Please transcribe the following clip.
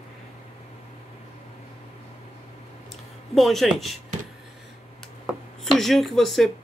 Bom, gente, sugiro que você